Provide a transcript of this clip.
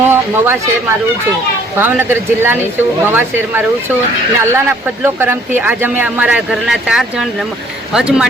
હું મવા શહેરમાં રહું છું, ભાવનગર જિલ્લાની છું, મવા શહેરમાં રહું છું અને અલ્લાહના ફજલો કરમથી આજ અમે અમારા ઘરના ચાર જણ હજ માટે.